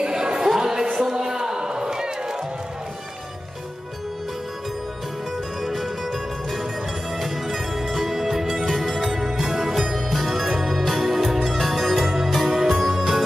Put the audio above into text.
Alexandra.